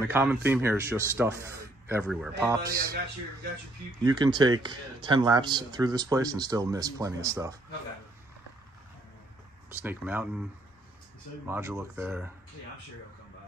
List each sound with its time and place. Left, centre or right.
0.0 s a man's voice: centre
4.0 s a man's voice: centre
9.8 s speech: centre
11.4 s speech: centre